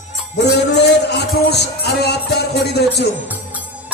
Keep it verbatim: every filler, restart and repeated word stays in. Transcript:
মোর অনুরোধ, আটুস আর আবদার করি ধরছু।